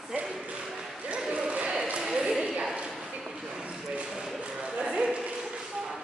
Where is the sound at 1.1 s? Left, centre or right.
Right; by 2.8 s centre.